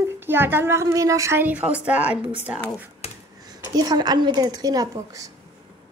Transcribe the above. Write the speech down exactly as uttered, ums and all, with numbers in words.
Ja, dann machen wir noch Shiny V-Star ein Booster auf. Wir fangen an mit der Trainerbox.